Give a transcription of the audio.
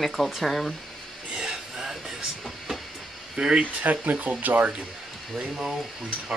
Technical term. Yeah, that is very technical jargon. Lame-o retarded.